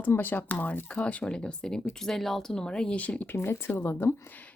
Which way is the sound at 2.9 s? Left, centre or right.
Left.